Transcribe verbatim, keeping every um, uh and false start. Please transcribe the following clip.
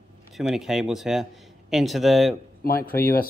Too many cables here. Into the micro U S.